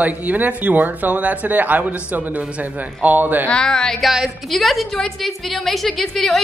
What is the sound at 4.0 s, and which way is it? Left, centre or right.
A woman's voice, centre.